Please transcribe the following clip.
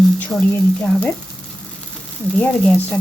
ছড়িয়ে দিতে হবে। দিয়ে আর গ্যাসটা।